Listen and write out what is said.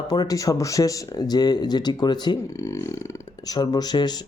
তারপর এটি সর্বশেষ যেটি করেছি, সর্বশেষ।